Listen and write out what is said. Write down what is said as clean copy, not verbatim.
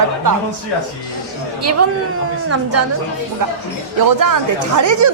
일본 남자는 뭔가 여자한테 잘해주는.